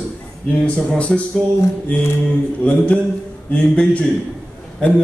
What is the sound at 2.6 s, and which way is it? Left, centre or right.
Speech, left.